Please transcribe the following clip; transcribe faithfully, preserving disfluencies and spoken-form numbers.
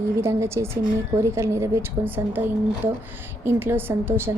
ఈ విధంగా చేసి మీ కోరికలు నెరవేర్చుకొని సొంత ఇంట్లో ఇంట్లో సంతోషంగా.